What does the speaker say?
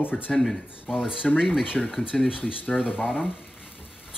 For 10 minutes. While it's simmering, make sure to continuously stir the bottom.